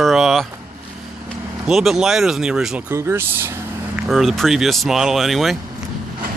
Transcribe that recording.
Are a little bit lighter than the original Cougars, or the previous model anyway.